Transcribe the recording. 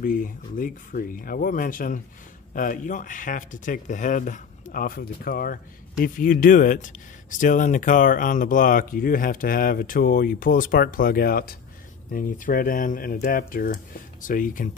Be leak free. I will mention, you don't have to take the head off of the car. If you do it still in the car on the block, you do have to have a tool. You pull the spark plug out and you thread in an adapter so you can